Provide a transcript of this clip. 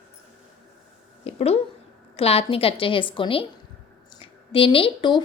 ఇప్పుడు క్లాత్ని కట్ చేసేసుకొని దీన్ని 2